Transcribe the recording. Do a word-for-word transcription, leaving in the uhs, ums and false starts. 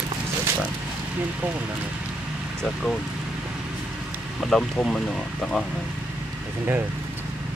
សត្វ មានកូនណា សត្វកូនម្ដុំធំមិនទាំងអស់ហ្នឹង ទៅលើ។